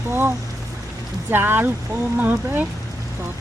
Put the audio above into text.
তো জাল কম হবে।